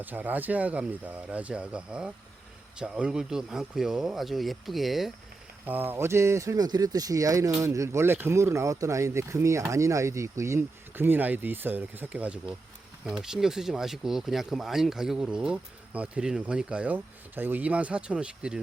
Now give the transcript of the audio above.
자, 라지아가입니다. 라지아가. 자, 얼굴도 많고요. 아주 예쁘게. 어제 설명드렸듯이 이 아이는 원래 금으로 나왔던 아이인데 금이 아닌 아이도 있고 금인 아이도 있어요. 이렇게 섞여가지고 신경 쓰지 마시고 그냥 금 아닌 가격으로 드리는 거니까요. 자, 이거 24,000원씩 드리는.